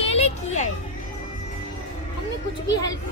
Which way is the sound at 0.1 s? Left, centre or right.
Left.